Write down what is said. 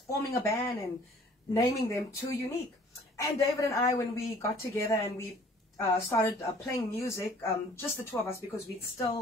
Forming a band and naming them Too Unique. And David and I, when we got together and we started playing music, just the two of us, because we'd still